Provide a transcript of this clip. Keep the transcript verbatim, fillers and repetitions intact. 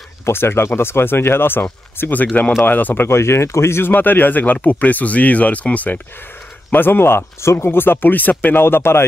Eu posso te ajudar quanto às correções de redação. Se você quiser mandar uma redação para corrigir, a gente corrige os materiais, é claro, por preços irrisórios, como sempre. Mas vamos lá, sobre o concurso da Polícia Penal da Paraíba.